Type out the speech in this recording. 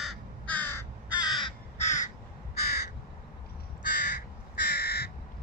(no speech)